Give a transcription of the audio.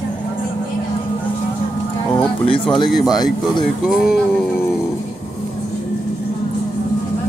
ओ police वाले की bike तो देखो।